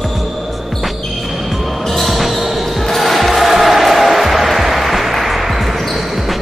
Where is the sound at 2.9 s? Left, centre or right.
Centre.